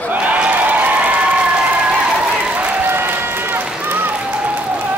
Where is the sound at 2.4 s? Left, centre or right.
Right.